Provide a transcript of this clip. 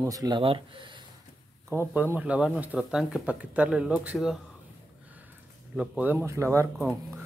Lavar. ¿Cómo podemos lavar nuestro tanque para quitarle el óxido? Lo podemos lavar con